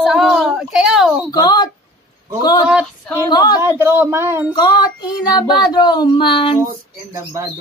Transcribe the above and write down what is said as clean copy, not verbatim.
So, kayo. Caught. Caught in a Bad Romance. Caught in a Bad Romance. Caught in the Bad.